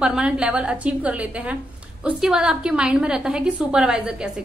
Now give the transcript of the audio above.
Permanent level achieve कर लेते हैं, उसके बाद आपके माइंड में रहता है कि सुपरवाइजर कैसे।